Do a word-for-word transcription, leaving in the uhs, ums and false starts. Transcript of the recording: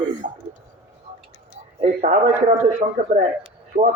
এই সাহাবায়ে কেরামদের সংখ্যা প্রায় সোয়া।